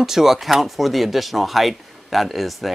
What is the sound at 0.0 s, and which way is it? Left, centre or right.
Speech, centre.